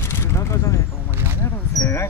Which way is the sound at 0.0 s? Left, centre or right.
Left.